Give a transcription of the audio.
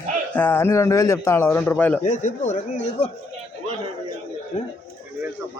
అన్ని 2000 చెప్తాను, 2 రూపాయలు. చెప్పు, రకంగా చెప్పు.